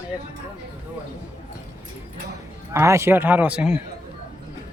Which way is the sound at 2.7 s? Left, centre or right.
Centre.